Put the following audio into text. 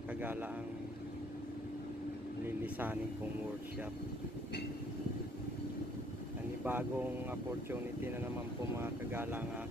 Kagala ang lilisanin kong workshop. Panibagong opportunity na naman po mga kagala ang.